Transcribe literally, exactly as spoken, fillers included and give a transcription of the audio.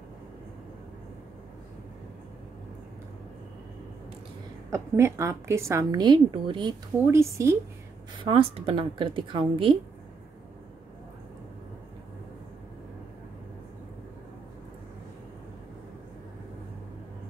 अब मैं आपके सामने डोरी थोड़ी सी फास्ट बनाकर दिखाऊंगी।